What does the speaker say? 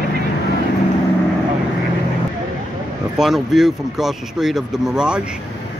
A final view from across the street of the Mirage.